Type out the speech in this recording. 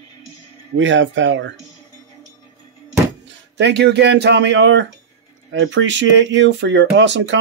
We have power. Thank you again, Tommy R. I appreciate you for your awesome